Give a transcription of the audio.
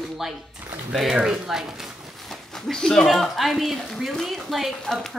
Light. Very light. So, you know, I mean, really, like a